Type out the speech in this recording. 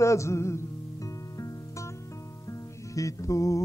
らず。人。